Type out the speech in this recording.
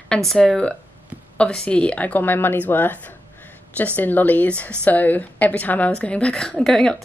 And so obviously I got my money's worth just in lollies. So every time I was going up.